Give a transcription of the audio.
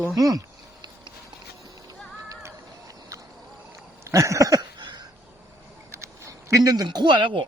กินจนถึงขั้วแล้วกู